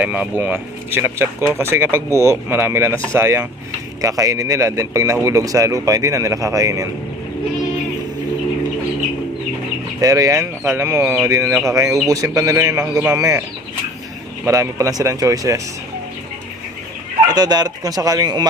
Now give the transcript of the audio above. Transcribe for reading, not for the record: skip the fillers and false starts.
Mga bunga. Chinap-chop ko kasi kapag buo, marami lang nasasayang. Kakainin nila. Then pag nahulog sa lupa, hindi na nila kakainin. Pero yan, akala mo, hindi na nila kakainin. Ubusin pa nila yung hanggang mamaya. Marami pa lang silang choices. Ito, darat kung sakaling.